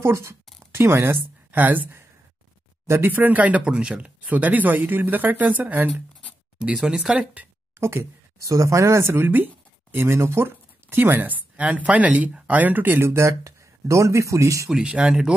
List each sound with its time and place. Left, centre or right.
0.0 s a woman's voice: right
3.1 s speech: right
6.8 s speech: centre
7.8 s speech: right
8.5 s speech: right
10.5 s speech: right
13.3 s speech: right
14.8 s speech: centre